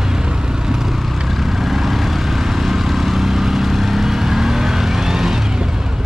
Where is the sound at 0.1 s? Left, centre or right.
Right.